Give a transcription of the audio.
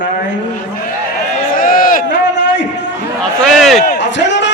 নাই? না নাই? আছে। আছে না?